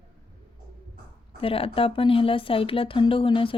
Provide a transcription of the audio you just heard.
तर आता आपण ह्याला साईडला थंड होण्यासाठी.